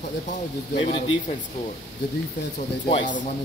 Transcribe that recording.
They probably just did maybe the defense scored. The defense, or they did a lot of running.